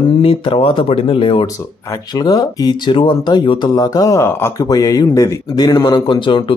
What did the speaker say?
అన్ని తర్వాత పడిన లేఅవుట్స్. యాక్చువల్ గా ఈ చెరువు అంతా యువతల దాకా ఆక్యుపై అయ్యి ఉండేది. దీనిని మనం కొంచెం